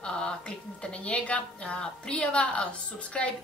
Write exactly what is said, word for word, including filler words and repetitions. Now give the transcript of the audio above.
Kliknite na njega, prijava, subscribe.